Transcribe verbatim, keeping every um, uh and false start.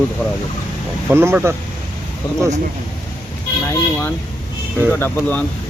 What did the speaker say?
করা হবে। ফোন নম্বরটা কত আছে? Nine one zero double one.